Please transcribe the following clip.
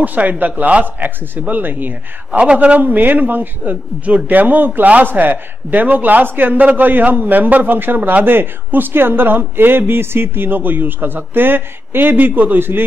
Outside the class accessible नहीं है। अब अगर हम मेन फंक्शन जो डेमो क्लास है, डेमो क्लास के अंदर कोई हम मेंबर फंक्शन बना दें, उसके अंदर हम ए, बी, सी तीनों को यूज कर सकते हैं। ए, बी को तो इसलिए।